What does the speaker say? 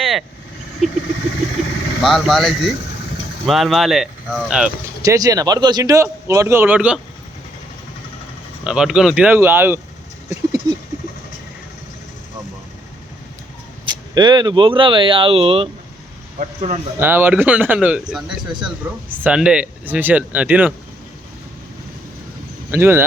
Mall మాలేజీ. Mall మాలే. చేసి అన్న పట్టుకో చింటూ, ఒకటి పట్టుకో, ఒకటి పట్టుకో. పట్టుకో, నువ్వు తినకు, ఆగు. ఏ నువ్వు బోకురా భయ్, ఆగు. పట్టుకుని. పట్టుకుని ఉన్నాను. Sunday special bro. Sunday special. తిను, మంచిగా ఉందా?